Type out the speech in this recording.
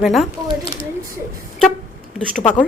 না। চপ, দুষ্টু পাগল।